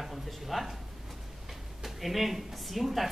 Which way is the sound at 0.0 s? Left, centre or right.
Centre.